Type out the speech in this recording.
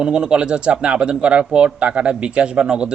কোনো কোনো কলেজে হচ্ছে আপনি আবেদন করার পর টাকাটা বিকাশ বা নগদে।